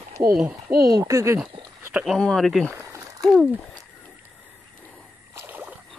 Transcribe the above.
Oh, geng. Strike mama dia, geng.